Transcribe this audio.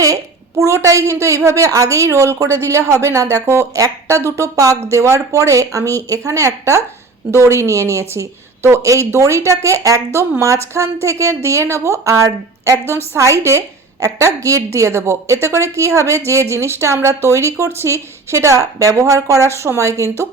পুরোটাই কিন্তু এইভাবে আগেই রোল করে দিলে হবে না। দেখো একটা দুটো পাক দেওয়ার পরে আমি এখানে একটা দড়ি নিয়ে নিয়েছি। তো এই দড়িটাকে একদম মাঝখান থেকে দিয়ে নেব আর একদম সাইডে একটা গিট দিয়ে দেবো। এতে করে কি হবে, যে জিনিসটা আমরা তৈরি করছি সেটা ব্যবহার করার সময় কিন্তু